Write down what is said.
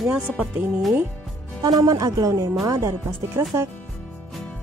Seperti ini, tanaman aglaonema dari plastik kresek.